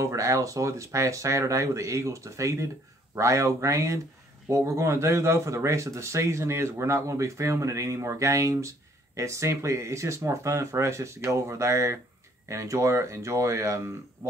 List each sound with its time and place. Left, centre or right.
0.0 s speech: right